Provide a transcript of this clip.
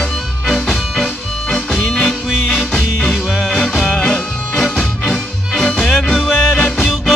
Iniquity workers. Everywhere that you go.